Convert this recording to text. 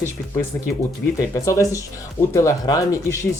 Підписників у Твіттері, 500 тисяч у Телеграмі і 6